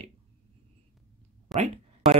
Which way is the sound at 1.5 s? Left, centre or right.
Centre.